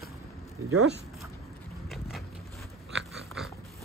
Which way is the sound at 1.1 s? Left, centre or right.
Centre.